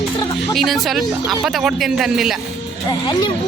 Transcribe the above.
ಇನ್ನೊಂದು ಸ್ವಲ್ಪ ಅಪ್ಪ ತಗೊಡ್ತೀನಿ ಅಂತ ಅನ್ನಿಲ್ಲ.